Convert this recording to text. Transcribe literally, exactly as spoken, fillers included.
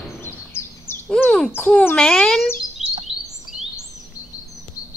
Mm, cool, man.